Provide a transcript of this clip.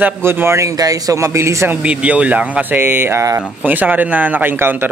Up, good morning guys. So mabilis ang video lang kasi kung isa ka rin na naka-encounter.